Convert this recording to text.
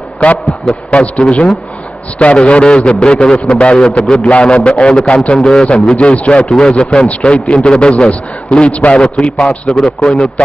Cup, the first division. Start as orders, they break away from the barrier of the good line of all the contenders, and Vijay's Joy towards the fence, straight into the business. Leads by about 3 parts to the good of Kohinoor.